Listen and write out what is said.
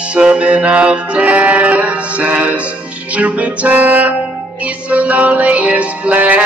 Sermon of Death says Jupiter is the loneliest planet.